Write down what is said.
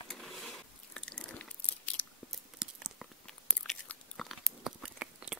(no speech)